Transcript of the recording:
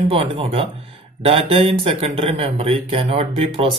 Point നോക്കാം. Data in secondary memory cannot be processed.